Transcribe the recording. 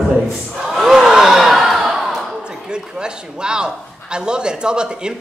Place? Oh, that's a good question. Wow. I love that. It's all about the impact.